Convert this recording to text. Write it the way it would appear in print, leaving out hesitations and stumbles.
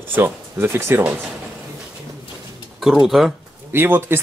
Все, зафиксировалось. Круто. И вот если